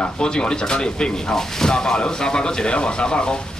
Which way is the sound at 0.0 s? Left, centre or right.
Left.